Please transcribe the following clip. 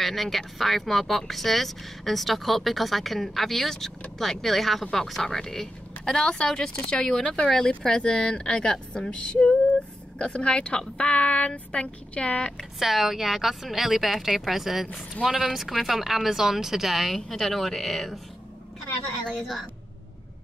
And get 5 more boxes and stock up because I've used like nearly half a box already. And also, just to show you another early present, I got some shoes. Got some high top Vans, thank you Jack. So yeah, I got some early birthday presents. One of them's coming from Amazon today. I don't know what it is. Can I have that early as well?